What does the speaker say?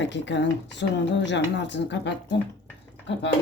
Dakikanın sonunda ocağımın altını kapattım. Kapağını.